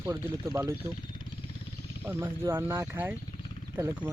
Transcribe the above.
পরে দিলে তো ভালোই তো। আর মাছ যদি আর না খায় তাহলে।